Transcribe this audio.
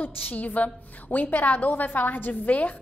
Produtiva. O imperador vai falar de ver